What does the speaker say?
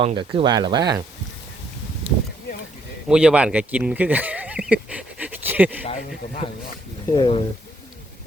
องก็คือว่าล่ะว่า หมู่ยาบ้านก็กินคือกัน ตายมันก็มากเนาะ เออ